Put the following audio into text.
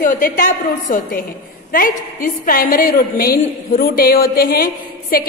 होते हैं? Tap roots होते हैं, right. This primary root, main root ये होते हैं।